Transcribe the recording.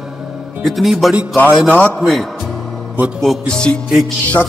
इतनी बड़ी कायनात में खुद को किसी एक शख्स।